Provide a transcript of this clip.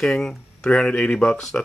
King, 380 bucks.